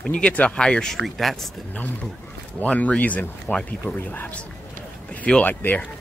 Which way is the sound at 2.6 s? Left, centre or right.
Left.